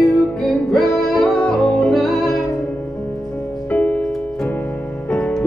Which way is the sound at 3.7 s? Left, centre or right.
Left.